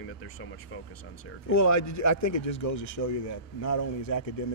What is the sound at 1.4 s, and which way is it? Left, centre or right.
Speech, left.